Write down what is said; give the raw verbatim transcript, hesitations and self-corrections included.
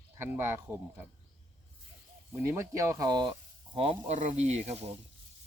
ธันวาคมครับ มื้อนี้มาเกี่ยวเขาวหอมอรวีครับผม